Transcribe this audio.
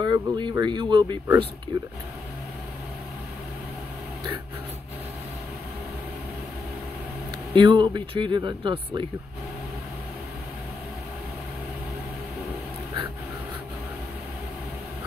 Are a believer, you will be persecuted. You will be treated unjustly.